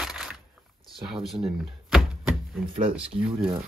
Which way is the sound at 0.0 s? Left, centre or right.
Centre.